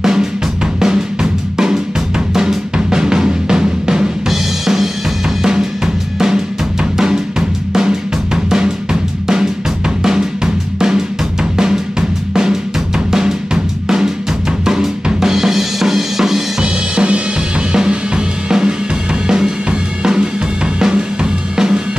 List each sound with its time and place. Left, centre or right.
0.0 s drum kit: centre
4.3 s drum: centre
5.4 s drum kit: centre
8.5 s drum: centre
14.6 s drum kit: centre
16.6 s drum: right